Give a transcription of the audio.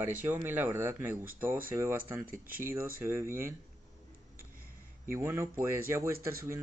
Pareció a mí, la verdad me gustó, se ve bastante chido, se ve bien. Y bueno, pues ya voy a estar subiendo.